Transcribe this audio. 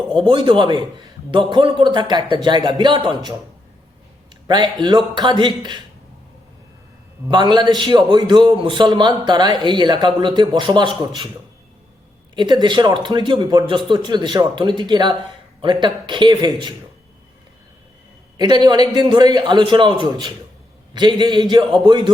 অবৈধভাবে দখল করে থাকা একটা জায়গা, বিরাট অঞ্চল, প্রায় লক্ষাধিক বাংলাদেশি অবৈধ মুসলমান তারা এই এলাকাগুলোতে বসবাস করছিল। এতে দেশের অর্থনীতিও বিপর্যস্ত হচ্ছিল, দেশের অর্থনীতিকে এরা অনেকটা খেয়ে ফেলছিল। এটা নিয়ে অনেক দিন ধরেই আলোচনাও চলছিল যে এই যে অবৈধ।